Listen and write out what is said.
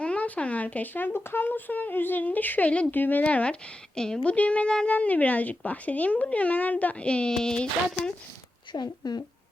Ondan sonra arkadaşlar, bu kablosunun üzerinde şöyle düğmeler var. Bu düğmelerden de birazcık bahsedeyim. Bu düğmeler de zaten şöyle.